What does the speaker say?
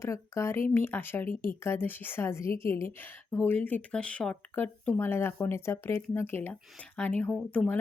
प्रकारे मी आषाढी एकादशी साजरी केली. होईल तितका शॉर्टकट तुम्हाला दाखवण्याचा प्रयत्न केला. आणि हो, तुम्हाला.